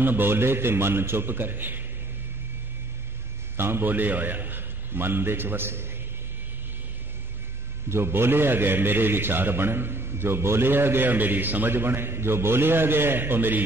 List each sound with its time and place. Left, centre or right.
0.0 s a man's voice: right
3.5 s a man's voice: right
7.9 s a man's voice: right